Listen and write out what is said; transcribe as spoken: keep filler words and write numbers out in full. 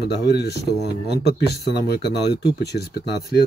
Мы договорились, что он, он подпишется на мой канал YouTube, и через пятнадцать лет.